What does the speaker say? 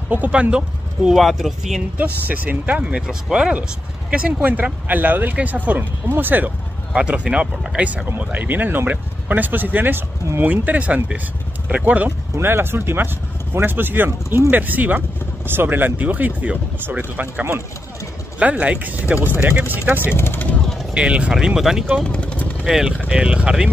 Ocupando 460 metros cuadrados, que se encuentra al lado del CaixaForum, un museo patrocinado por la Caixa, como de ahí viene el nombre, con exposiciones muy interesantes. Recuerdo, una de las últimas fue una exposición inmersiva sobre el antiguo egipcio, sobre Tutankamón. Dale like si te gustaría que visitase el jardín botánico, el jardín.